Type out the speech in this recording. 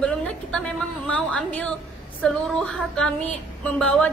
Sebelumnya kita memang mau ambil seluruh hak kami membawa.